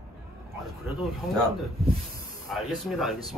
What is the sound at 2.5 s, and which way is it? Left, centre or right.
Speech, centre.